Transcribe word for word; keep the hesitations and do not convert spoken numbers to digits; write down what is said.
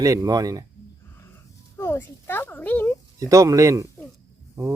เล่นบ่นี่นะ หมูสีต้มลิ้น สิต้มเล่น โอ้